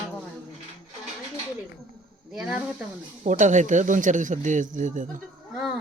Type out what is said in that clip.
देणार होतं म्हणून. पोटात आहे तर 2-4 दिवसात देते. हा.